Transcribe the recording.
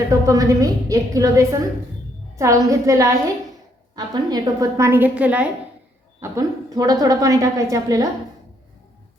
टोपामध्ये मी 1 kilo बेसन चाळून घेतलेलं आहे. आपण या टोपात पाणी घेतलेलं आहे. आपण थोडं थोडं पाणी टाकायचे आपल्याला.